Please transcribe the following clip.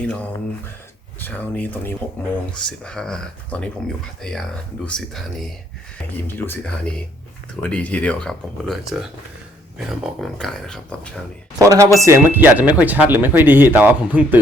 พี่น้อง เช้านี้ตอนนี้6โมง15ตอนนี้ผมอยู่พัทยาดุสิตธานี ยิมที่ดุสิตธานี ถือว่าดีทีเดียวครับ ผมก็เลยจะ พยายามออกกำลังกายนะครับตอนเช้านี้ โทษนะครับว่าเสียงเมื่อกี้อาจจะไม่ค่อยชัดหรือไม่ค่อยดี แต่ว่าผมเพิ่งตื่น